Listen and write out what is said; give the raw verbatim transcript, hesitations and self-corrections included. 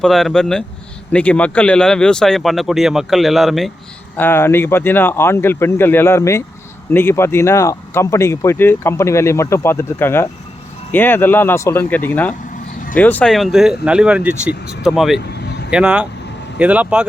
முப்பதாயிரம் பேர்னு இன்றைக்கி மக்கள் எல்லோரும் விவசாயம் பண்ணக்கூடிய மக்கள் எல்லாருமே இன்றைக்கி பார்த்தீங்கன்னா ஆண்கள் பெண்கள் எல்லாருமே இன்றைக்கி பார்த்தீங்கன்னா கம்பெனிக்கு போயிட்டு கம்பெனி வேலையை மட்டும் பார்த்துட்ருக்காங்க. ஏன் இதெல்லாம் நான் சொல்கிறேன்னு கேட்டிங்கன்னா, விவசாயம் வந்து நலிவடைஞ்சிச்சு சுத்தமாகவே. ஏன்னா இதெல்லாம் பார்க்க.